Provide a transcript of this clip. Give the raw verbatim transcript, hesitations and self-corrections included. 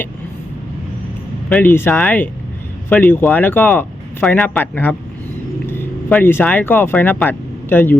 ไฟหรี่ซ้าย ไฟหรี่ขวาแล้วก็ไฟหน้าปัดนะครับ ไฟหรี่ซ้ายก็ไฟหน้าปัดจะอยู่